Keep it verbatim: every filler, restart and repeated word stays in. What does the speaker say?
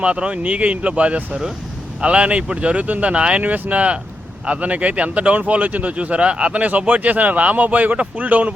మాత్రం నీకే ఇంట్లో బాధేస్తారు. అలానే ఇప్పుడు జరుగుతుందని ఆయన వేసిన అతనికైతే ఎంత డౌన్ఫాల్ వచ్చిందో చూసారా. అతనికి సపోర్ట్ చేసిన రామాబాయి కూడా ఫుల్ డౌన్.